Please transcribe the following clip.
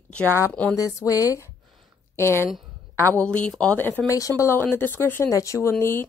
Job on this wig, and I will leave all the information below in the description that you will need.